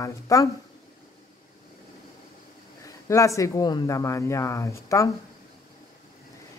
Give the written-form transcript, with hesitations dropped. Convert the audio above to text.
Alta, la seconda maglia alta.